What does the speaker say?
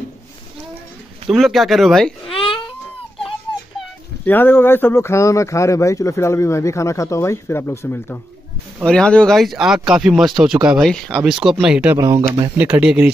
तुम लोग क्या कर रहे हो भाई? यहाँ देखो गाइस सब लोग खाना वाना खा रहे हैं भाई। चलो फिलहाल अभी मैं भी खाना खाता हूँ भाई, फिर आप लोग से मिलता हूँ। और यहाँ देखो गाइस आग काफ़ी मस्त हो चुका है भाई। अब इसको अपना हीटर बनाऊंगा मैं अपने खटिया के नीचे।